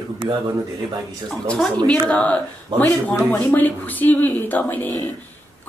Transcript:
विवाह गर्नु धेरै बाँकी छ। मेरो त मैले भनौँ भने मैले खुसी त मैले।